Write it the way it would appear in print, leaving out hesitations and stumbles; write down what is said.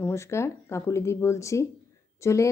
নমস্কার, কাকলিদি বলছি। চলে।